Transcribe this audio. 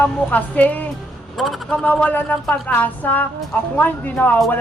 Mo kasi. Huwag ka mawala ng pag-asa. Ako nga hindi nawawala.